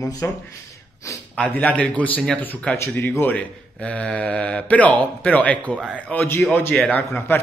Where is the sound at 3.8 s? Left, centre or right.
Centre.